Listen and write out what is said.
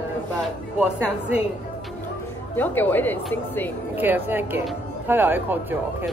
But 我相信。你要给我一点信心。 OK，我现在给，喝了一口酒，OK。